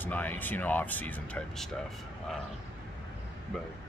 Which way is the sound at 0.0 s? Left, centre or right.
Centre.